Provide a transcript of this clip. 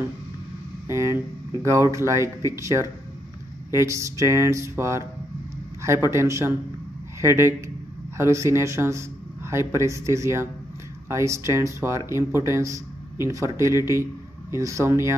And gout-like picture. H stands for hypertension, headache, hallucinations, hyperesthesia. I stands for impotence, infertility, insomnia.